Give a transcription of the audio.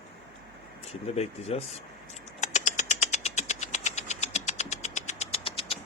Şimdi bekleyeceğiz.